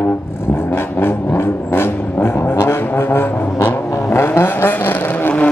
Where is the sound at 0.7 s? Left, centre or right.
Left.